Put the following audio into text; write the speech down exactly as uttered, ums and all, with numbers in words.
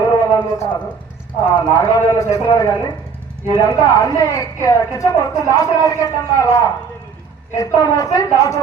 ఎవరి వల్ల కాదు. ఆ, నాగరాజు అన్న చెప్పినారు కానీ ఇదంతా అన్ని కిచ్చ దాసు గారికి అన్నారా? కృష్ణమూర్తి దాసు.